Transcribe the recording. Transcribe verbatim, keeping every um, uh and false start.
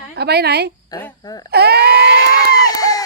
เอาไปไหน เอ้ย